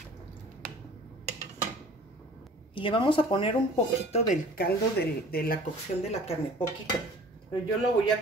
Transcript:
Y le vamos a poner un poquito del caldo de la cocción de la carne, poquito. Pero yo lo voy a